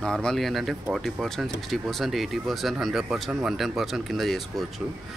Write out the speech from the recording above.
నార్మల్గా ఏంటంటే 40%, 60%, 80%, 100%, 110% కింద చేసుకోవచ్చు.